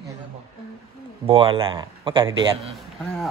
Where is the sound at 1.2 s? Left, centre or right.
Centre.